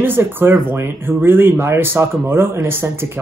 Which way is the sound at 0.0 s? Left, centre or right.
Right.